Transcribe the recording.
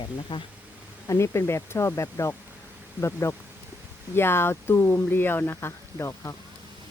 นะคะ อันนี้เป็นแบบช่อแบบดอก ยาวตูมเรียวนะคะ ดอกเขา